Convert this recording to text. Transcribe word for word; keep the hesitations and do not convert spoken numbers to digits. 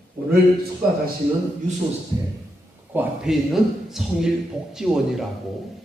오늘 숙박하시는 유스호스텔, 그 앞에 있는 성일복지원이라고.